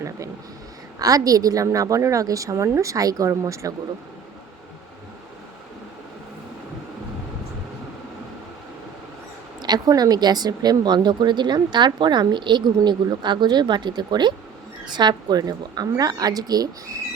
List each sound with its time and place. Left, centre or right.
0.9 s a woman's voice: right
9.6 s a woman's voice: right